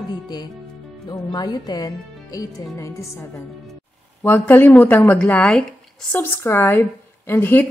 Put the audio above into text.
Cavite noong Mayo 10, 1897. Huwag kalimutang mag-like, subscribe, and hit